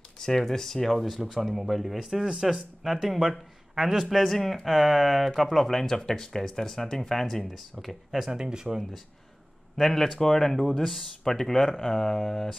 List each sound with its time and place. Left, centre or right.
0.2 s speech: centre
0.9 s speech: centre
4.6 s speech: centre
8.3 s speech: centre
9.8 s speech: centre